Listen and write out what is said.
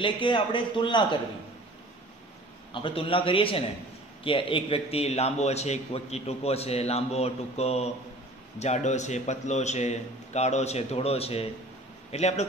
એટલે કે આપણે તુલના કરવી. આપણે તુલના કરીએ છીએ ને કે એક વ્યક્તિ લાંબો છે, એક વ્યક્તિ ટૂંકો છે, લાંબો, ટૂંકો, જાડો છે, પતલો છે, કાળો છે, ધોળો છે. એટલે આપણે.